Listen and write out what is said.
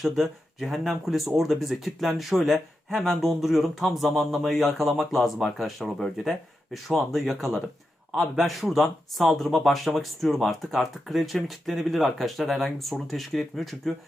Başladı. Cehennem Kulesi orada bize kilitlendi. Şöyle hemen donduruyorum. Tam zamanlamayı yakalamak lazım arkadaşlar o bölgede. Ve şu anda yakaladım. Abi ben şuradan saldırıma başlamak istiyorum artık. Artık kraliçemi kilitlenebilir arkadaşlar. Herhangi bir sorun teşkil etmiyor. Çünkü